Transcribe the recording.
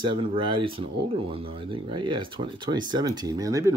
Variety. It's an older one, though, I think, right? Yeah, it's 2017. Man, they've been